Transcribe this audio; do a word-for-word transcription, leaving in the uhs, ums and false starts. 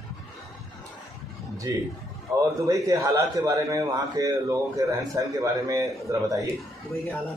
जी, और दुबई के हालात के बारे में, वहाँ के लोगों के रहन सहन के बारे में ज़रा बताइए। दुबई के हालात।